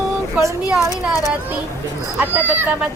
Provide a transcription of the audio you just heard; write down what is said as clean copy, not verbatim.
கொழுந்தியாவி நாராத்தி அத்தை பெத்த.